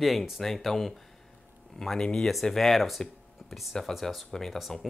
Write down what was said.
Nutrientes, né? Então, uma anemia severa, você precisa fazer a suplementação com